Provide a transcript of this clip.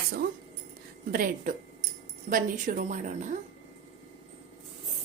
Bread. ಬನ್ನಿ, ಶುರು ಮಾಡೋಣ.